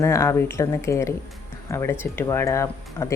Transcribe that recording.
ആ വീട്ടിലൊന്ന് കയറി അവിടെ ചുറ്റുപാട്.